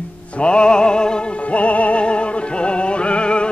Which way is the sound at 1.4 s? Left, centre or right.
Left.